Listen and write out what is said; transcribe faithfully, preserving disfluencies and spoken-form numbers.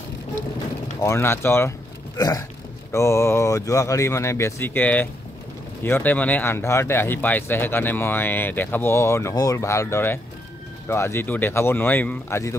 অৰুণাচল। তো যোৱাকালি মানে বেছিকৈ সিহঁতে মানে আন্ধাৰতে আহি পাইছে, সেইকাৰণে মই দেখাব নহ'ল ভালদৰে। তো আজিতো দেখাব নোৱাৰিম, আজিতো।